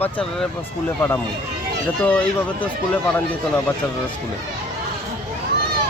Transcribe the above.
বাচ্চারা স্কুলে পাঠাবো? এটা তো এইভাবে তো স্কুলে পাঠান যেত না বাচ্চারা স্কুলে।